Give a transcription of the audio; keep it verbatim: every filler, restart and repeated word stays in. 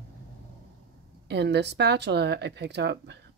And this spatula I picked up.